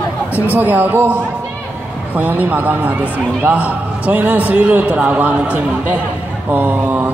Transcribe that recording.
팀 소개하고 공연이 마감하겠습니다. 저희는 스리루트라고 하는 팀인데.